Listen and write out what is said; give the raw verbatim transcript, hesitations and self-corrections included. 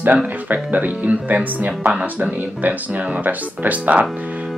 Dan efek dari intensnya panas dan intensnya restart.